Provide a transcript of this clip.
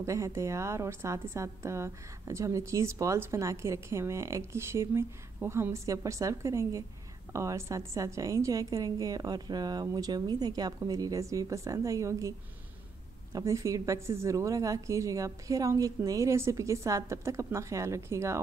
गए हैं तैयार। और साथ ही साथ जो हमने चीज़ बॉल्स बना के रखे हुए हैं एग की शेप में, वो हम उसके ऊपर सर्व करेंगे और साथ ही साथ चाय इंजॉय करेंगे। और मुझे उम्मीद है कि आपको मेरी रेसिपी पसंद आई होगी। अपने फीडबैक से ज़रूर आगाह कीजिएगा। फिर आऊँगी एक नई रेसिपी के साथ, तब तक अपना ख्याल रखिएगा।